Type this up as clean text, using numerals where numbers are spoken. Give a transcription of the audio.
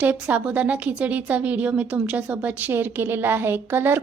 Step साबुदाणा खिचडीचा video मी तुमच्यासोबत share केलेला आहे. कलर.